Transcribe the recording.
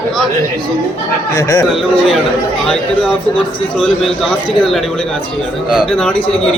നല്ല മൂവിയാണ്. ആദ്യത്തെ ഒരു ഹാഫ് കുറച്ച് സ്ലോയിൽ പോയി. കാസ്റ്റിംഗ് നല്ല അടിപൊളി കാസ്റ്റിംഗ് ആണ്. എന്റെ നാട് ശരിക്കും.